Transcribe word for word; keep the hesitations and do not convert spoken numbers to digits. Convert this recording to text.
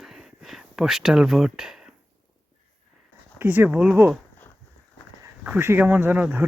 Postal vote. কি যে বলবো, খুশি কেমন যেন।